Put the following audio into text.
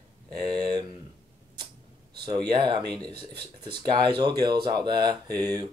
So yeah, I mean, if there's guys or girls out there who